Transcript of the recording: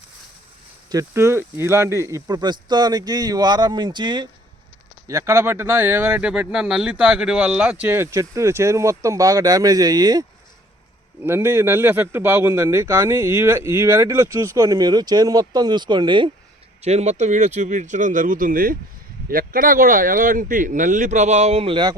చెట్టు ఇలాంటి ఇప్పుడు ప్రస్తుతానికి ఈ వారం నుంచి ఎక్కడ పెట్టినా ఏ వెరైటీ పెట్టినా నల్లి తాకిడి వల్ల చెట్టు చేను మొత్తం బాగా డ్యామేజ్ అయ్యి నల్లి ఎఫెక్ట్ బాగుందండి. కానీ ఈ వెరైటీలో చూసుకోండి, మీరు చేను మొత్తం చూసుకోండి, చేను మొత్తం వీడియో చూపించడం జరుగుతుంది. ఎక్కడా కూడా ఎలాంటి నల్లి ప్రభావం లేకుండా.